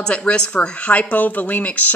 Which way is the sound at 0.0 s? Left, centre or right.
Left.